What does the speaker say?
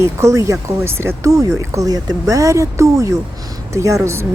І коли я когось рятую, і коли я тебе рятую, то я розумію.